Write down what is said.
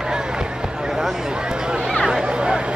Grande.